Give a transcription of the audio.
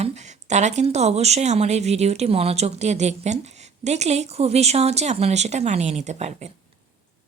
তারা কিন্তু অবশ্যই আমার এই ভিডিওটি মনোযোগ দিয়ে দেখবেন। দেখলেই খুবই সহজে আপনারা সেটা বানিয়ে নিতে পারবেন।